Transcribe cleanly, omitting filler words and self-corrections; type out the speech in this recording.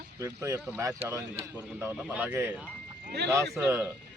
స్పిరిట్తో ఈ యొక్క మ్యాచ్ ఆడాలని చెప్పేసి కోరుకుంటా ఉన్నాం. అలాగే టాస్.